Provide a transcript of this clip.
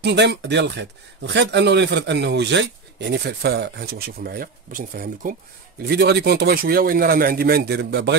التنظيم ديال الخيط. الخيط انه لنفرض انه جاي يعني هانتوما شوفوا معايا باش نفهم لكم. الفيديو غادي يكون طويل شوية، وان راه ما عندي ما ندير. بغيت.